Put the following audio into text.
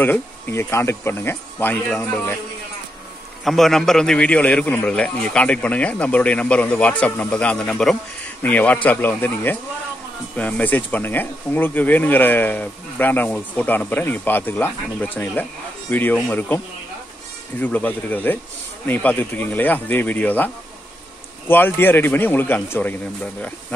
நீங்கள் காண்டாக்ட் பண்ணுங்கள், வாங்கிக்கலாம் நண்பர்களே. நம்ம நம்பர் வந்து வீடியோவில் இருக்கும் நண்பர்களே, நீங்கள் காண்டாக்ட் பண்ணுங்கள். நம்மளுடைய நம்பர் வந்து வாட்ஸ்அப் நம்பர் தான். அந்த நம்பரும் நீங்கள் வாட்ஸ்அப்பில் வந்து நீங்கள் மெசேஜ் பண்ணுங்கள். உங்களுக்கு வேணுங்கிற பிராண்டை உங்களுக்கு ஃபோட்டோ அனுப்புகிறேன், நீங்கள் பார்த்துக்கலாம், ஒன்றும் பிரச்சனை இல்லை. வீடியோவும் இருக்கும், யூடியூப்பில் பார்த்துட்டு இருக்கிறது நீங்கள் பார்த்துட்டு இருக்கீங்க இல்லையா, இதே வீடியோ தான் குவாலிட்டியாக ரெடி பண்ணி உங்களுக்கு அனுப்பிச்சி விட்றேங்க நண்பர்களே.